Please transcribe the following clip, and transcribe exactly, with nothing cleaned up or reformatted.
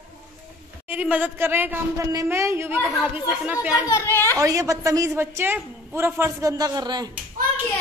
मेरी मदद कर रहे हैं काम करने में। यूवी को भाभी से इतना प्यार कर रहे हैं। और ये बदतमीज बच्चे पूरा फर्श गंदा कर रहे हैं।